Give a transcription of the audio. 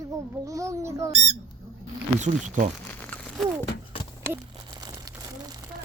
이거 멍멍이가 이 소리 좋다. 또.